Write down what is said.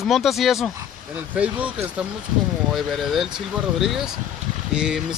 Montas y eso. En el Facebook estamos como Everedel Silva Rodríguez y mis